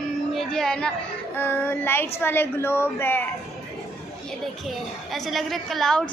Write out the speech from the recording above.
ये जो है ना लाइट्स वाले ग्लोब है, ये देखिए ऐसे लग रहा है क्लाउड।